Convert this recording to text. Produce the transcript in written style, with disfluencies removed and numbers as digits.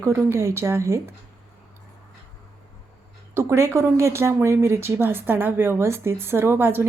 करून घ्यायचे आहेत. तुकडे करून घेतल्यामुळे मिरची भाजताना व्यवस्थित सर्व बाजूने.